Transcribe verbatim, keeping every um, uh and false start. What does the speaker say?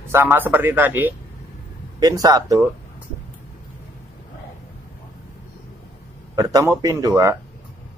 Sama seperti tadi, pin satu bertemu pin dua.